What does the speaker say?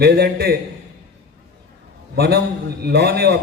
లేదంటే మనం లాని.